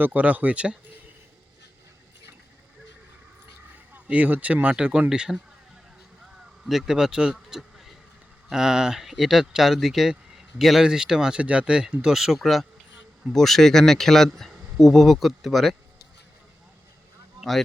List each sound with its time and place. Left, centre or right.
0.0 s speech: right
3.9 s speech: right
6.3 s a sound: centre
8.4 s speech: centre